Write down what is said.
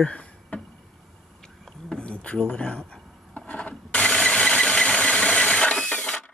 And drill it out.